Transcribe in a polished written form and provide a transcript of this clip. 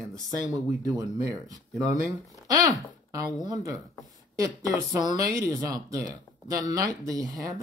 The same way we do in marriage. You know what I mean? I wonder if there's some ladies out there that night they had.